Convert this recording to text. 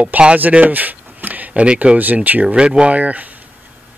Positive, and it goes into your red wire.